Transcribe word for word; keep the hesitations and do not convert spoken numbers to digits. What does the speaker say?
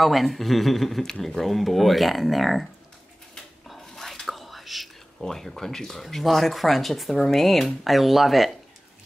I'm a grown boy. I'm getting there. Oh my gosh. Oh, I hear crunchy crunch. A lot of crunch. It's the romaine. I love it.